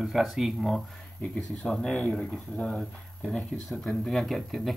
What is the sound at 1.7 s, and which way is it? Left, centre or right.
Speech, centre.